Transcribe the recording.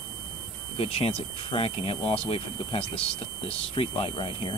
A good chance at tracking it. We'll also wait for it to go past this street light right here.